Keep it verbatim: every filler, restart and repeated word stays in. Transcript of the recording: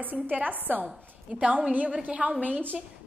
Essa interação. Então, é um livro que realmente